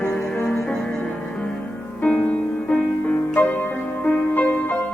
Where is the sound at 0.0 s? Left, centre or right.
Centre.